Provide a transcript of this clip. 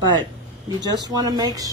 But you just want to make